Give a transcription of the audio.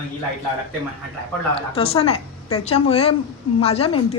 ही light लावावी लागते, मग हा ट्रायपॉड लावायला लागतो. तसं नाही, त्याच्यामुळे माझ्या मेहनती.